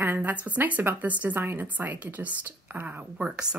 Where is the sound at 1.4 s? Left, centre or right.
Right.